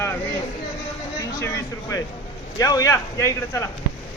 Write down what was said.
20, 320 रुपये. या हो, या या इकडे चला.